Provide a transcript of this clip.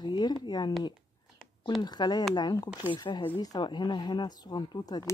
تغيير، يعني كل الخلايا اللي عينكم شايفاها دي، سواء هنا هنا الصغنطوطة دي.